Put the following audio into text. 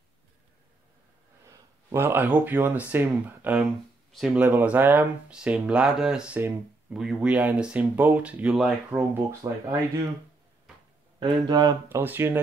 Well, I hope you're on the same level as I am, same ladder, we are in the same boat. You like Chromebooks like I do, and I'll see you next.